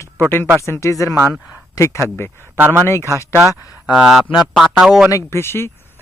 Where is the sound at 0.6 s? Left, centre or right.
Left.